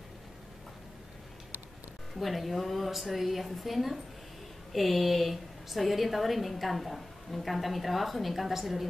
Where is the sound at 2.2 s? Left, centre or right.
Centre.